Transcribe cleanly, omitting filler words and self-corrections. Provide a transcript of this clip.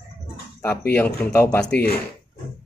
Tapi yang belum tahu pasti.